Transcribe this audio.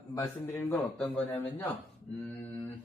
말씀드리는 건 어떤 거냐면요.